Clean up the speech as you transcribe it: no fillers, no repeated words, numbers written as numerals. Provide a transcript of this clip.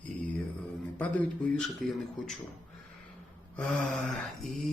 І не падають, бо вішати я не хочу. І